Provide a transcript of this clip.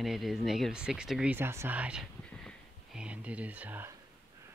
And it is -6 degrees outside, and it is